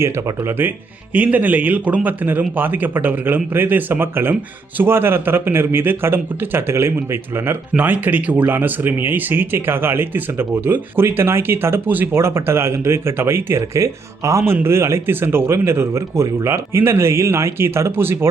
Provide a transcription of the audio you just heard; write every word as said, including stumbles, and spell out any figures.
வெளியேற்றப்பட்டுள்ளது. இந்த நிலையில் குடும்பத்தினரும் பாதிக்கப்பட்டவர்களும் பிரதேச மக்களும் சுகாதார தரப்பினர் மீது கடும் குற்றச்சாட்டுகளை முன்வைத்துள்ளனர். நாய்க்கடிக்கு உள்ளான சிறுமியை சிகிச்சைக்காக அழைத்து சென்றபோது குறித்த நாய்க்கு தடுப்பூசி போடப்பட்டதா என்று கேட்ட வைத்தியருக்கு ஆம் என்று அழைத்து சென்ற உறவினர் ஒருவர் கூறியுள்ளார். இந்த நிலையில் நாய்க்கு தடுப்பூசி.